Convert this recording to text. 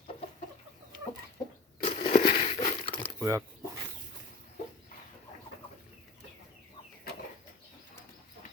ข้าวเปลือก